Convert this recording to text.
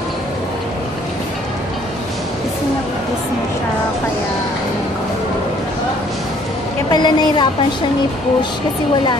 Kasi naubos na siya, kaya pala nahirapan siya ni push kasi wala.